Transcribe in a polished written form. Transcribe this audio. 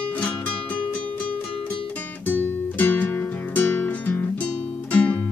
(no speech)